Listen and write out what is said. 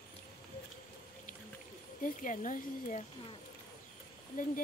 Taste kya no si ya. Lende.